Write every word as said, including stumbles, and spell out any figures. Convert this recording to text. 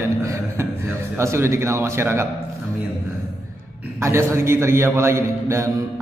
Siap, siap. Pasti udah dikenal masyarakat. Amin. Ada strategi-strategi apa lagi nih? Dan